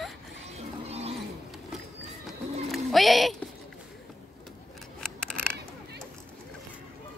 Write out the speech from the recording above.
Ой-ой-ой.